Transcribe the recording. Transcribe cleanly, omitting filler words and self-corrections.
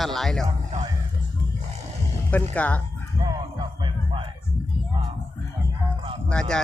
านหลายแล้ว เพิ่นกะ น่าจะ